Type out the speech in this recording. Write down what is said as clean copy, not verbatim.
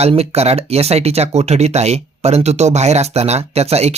वाल्मिक कराड SITच्या कोठडीत आहे, परंतु तो बाहेर असताना त्याचा एक